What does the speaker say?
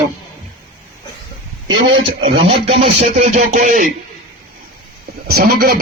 એવો જ રમત ગમત ક્ષેત્રે જો કોઈ સમગ્ર.